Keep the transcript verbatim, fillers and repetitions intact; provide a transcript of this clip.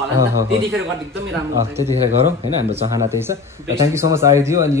त्यतिखेर गर्दा एकदमै राम्रो। त्यतिखेर गरौँ होइन, हाम्रो चाहना त्यही छ। Thank you so much आइदियो अनि।